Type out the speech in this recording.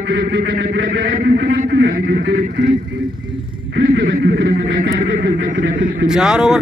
4 over.